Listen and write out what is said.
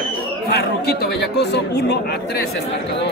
Farruquito Bellacoso, 1-3 el marcador.